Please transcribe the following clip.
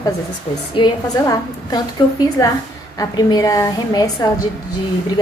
Fazer essas coisas. E eu ia fazer lá. Tanto que eu fiz lá a primeira remessa de brigadeiro.